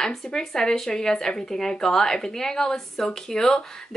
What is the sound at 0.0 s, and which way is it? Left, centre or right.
Speech, centre.